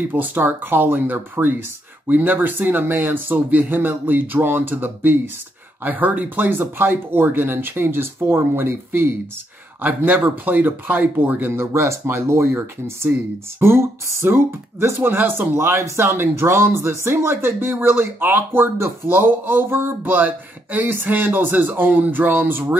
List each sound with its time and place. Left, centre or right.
0.1 s speech: right
11.5 s speech: right
15.5 s speech: right